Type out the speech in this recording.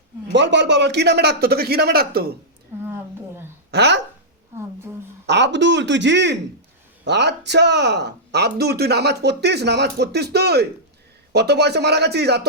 বল বল বল বল, কি নামে ডাকতো তোকে? কি নামে ডাকতো? আব্দুল। হ্যাঁ? আব্দুল। আব্দুল, তুই জিন? আচ্ছা আব্দুল, তুই নামাজ পড়তিস? নামাজ পড়তিস তুই? কত বয়সে মারা গেছিস? আর?